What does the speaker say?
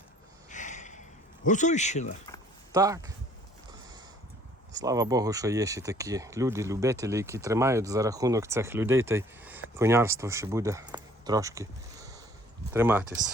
Гуцульщина. Так. Слава Богу, що є ще такі люди, любителі, які тримають за рахунок цих людей, та й конярство ще буде трошки триматись.